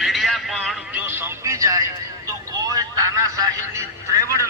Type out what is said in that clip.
Media પણ જો સંપી જાય તો કોઈ તાનાશાહીની ત્રેવડ.